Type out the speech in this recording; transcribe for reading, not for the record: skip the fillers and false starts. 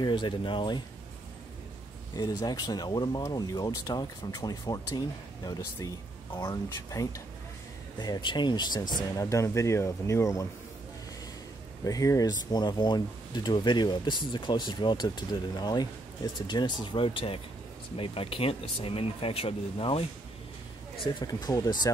Here is a Denali. It is actually an older model, new old stock from 2014. Notice the orange paint. They have changed since then. I've done a video of a newer one. But here is one I've wanted to do a video of. This is the closest relative to the Denali. It's the Genesis Roadtec. It's made by Kent, the same manufacturer of the Denali. Let's see if I can pull this out.